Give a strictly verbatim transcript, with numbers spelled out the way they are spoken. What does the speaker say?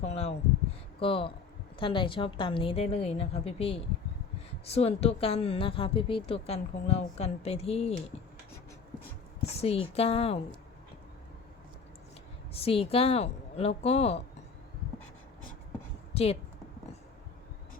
ของเรา ก็ท่านใดชอบตามนี้ได้เลยนะคะพี่ๆ ส่วนตัวกันนะคะพี่ๆตัวกันของเรากันไปที่ สี่เก้า สี่เก้าแล้วก็ เจ็ด